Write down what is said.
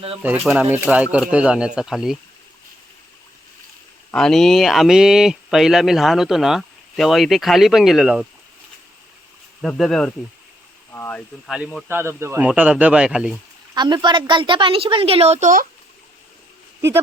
तरी पण आम्ही ट्राय करतोय जाण्याचा खाली. आणि आम्ही पहिला मी लहान होतो ना, तेव्हा इथे खाली पण गेलेलो आहोत धबधब्यावरती. हा, इथून खाली मोठा धबधबा आहे. मोठा धबधबा आहे खाली. आम्ही परत गलत्या पाण्याशी पण गेलो होतो तिथं.